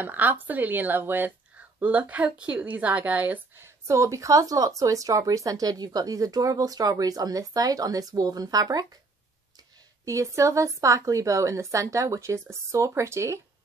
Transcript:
I'm absolutely in love with. Look how cute these are, guys. So because Lotso is strawberry scented, you've got these adorable strawberries on this side, on this woven fabric. The silver sparkly bow in the center, which is so pretty.